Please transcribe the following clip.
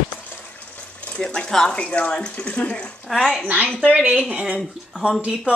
Get my coffee going. All right, 9:30 and Home Depot.